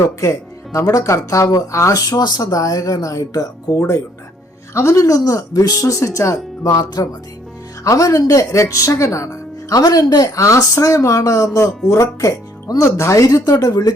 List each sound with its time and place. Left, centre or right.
0.0 s speech: left
3.8 s speech: left
13.0 s speech: left